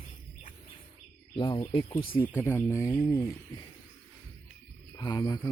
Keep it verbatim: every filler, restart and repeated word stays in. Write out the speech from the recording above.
เรา exclusive ขนาดไหนนี่ พามาข้าง